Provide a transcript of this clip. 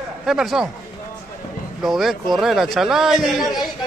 Emerson. Lo ve correr a Chalay.